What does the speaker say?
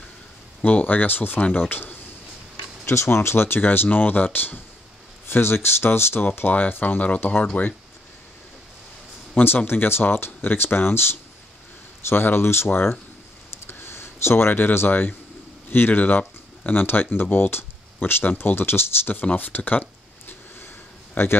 Well, I guess we'll find out. Just wanted to let you guys know that physics does still apply. I found that out the hard way. When something gets hot, it expands. So I had a loose wire. So what I did is I heated it up and then tightened the bolt, which then pulled it just stiff enough to cut. I guess.